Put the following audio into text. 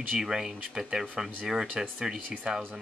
range, but they're from 0 to 32,000.